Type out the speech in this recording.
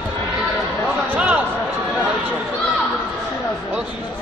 Czas!